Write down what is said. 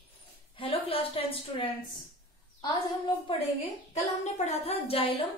Hello class 10 students, आज हम लोग पढ़ेंगे, कल हमने पढ़ा था जाइलम।